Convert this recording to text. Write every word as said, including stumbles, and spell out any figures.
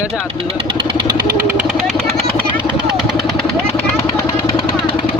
আছে আর দুইবার।